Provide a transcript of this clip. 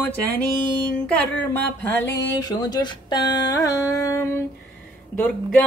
मोचनीं कर्मफलेषु जुष्टाम्। Durga.